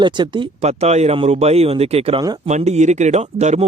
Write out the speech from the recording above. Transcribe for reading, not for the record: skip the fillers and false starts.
1,10,000 ரூபாய் வந்து கேட்குறாங்க. வண்டி இருக்கிற இடம்.